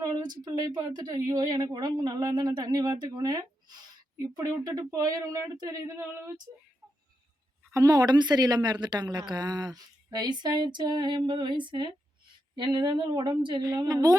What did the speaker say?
வச்சு பிள்ளைய பார்த்துட்டு, ஐயோ எனக்கு உடம்பு நல்லா இருந்தா நான் தண்ணி பார்த்துக்குவேனே, இப்படி விட்டுட்டு போயிடும்னான்னு தெரியுதுன்னு அவ்வளோ வச்சு. அம்மா உடம்பு சரியில்லாம இறந்துட்டாங்களாக்கா? வயசாயிடுச்சு, 80 வயசு. என்னதான் இருந்தாலும் உடம்பு சரியில்லாமல்.